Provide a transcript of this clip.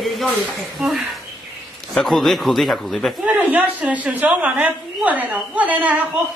羊肉。再抠嘴，抠嘴，先抠嘴呗。你看这羊生小窝，它还不卧在那，卧在那还好。